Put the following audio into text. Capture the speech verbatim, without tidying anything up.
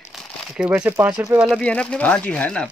Okay, वैसे पाँच रुपये वाला भी है ना अपने पास? हाँ जी है ना।